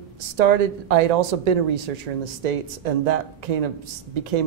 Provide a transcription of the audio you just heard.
Started, I had also been a researcher in the States, and that kind of became